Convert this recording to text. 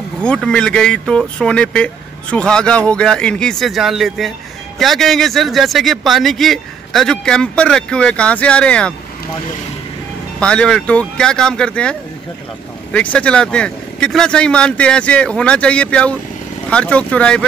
घूट मिल गई तो सोने पे सुहागा हो गया। इन्हीं से जान लेते हैं, क्या कहेंगे सर, जैसे कि पानी की जो कैंपर रखे हुए, कहाँ से आ रहे हैं आप? मालिया। तो क्या काम करते हैं? रिक्शा चलाते हैं। कितना सही मानते हैं, ऐसे होना चाहिए प्याऊ हर चौक चौराहे पे?